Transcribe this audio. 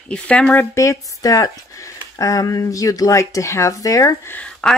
ephemera bits that you'd like to have there.